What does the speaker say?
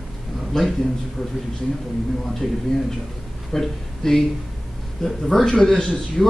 LinkedIn is a perfect example. You may want to take advantage of it. But the virtue of this is you